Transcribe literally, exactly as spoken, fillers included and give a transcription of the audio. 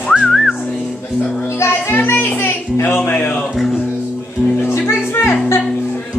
You guys are amazing. L M A O. She brings bread.